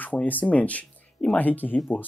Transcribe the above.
Conhecimentos. E Marie Curie, por